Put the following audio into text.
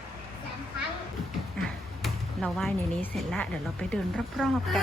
สามครั้ง เราไหว้ในนี้เสร็จแล้ว เดี๋ยวเราไปเดินรอบๆกัน